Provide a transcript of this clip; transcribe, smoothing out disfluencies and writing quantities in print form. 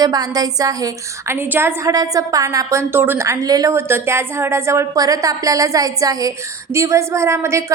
बांधायचं आहे आणि ज्या झाडाचं पान आपण तोडून आणलेलं होतं त्या झाडाजवळ परत आपल्याला जायचं आहे. दिवसभरामध्ये.